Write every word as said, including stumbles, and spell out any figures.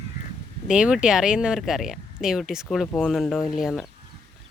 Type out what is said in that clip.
ദേവൂട്ടി അറിയുന്നവർക്കറിയാം ദേവൂട്ടി സ്കൂളിൽ പോകുന്നുണ്ടോ ഇല്ലയോന്ന്.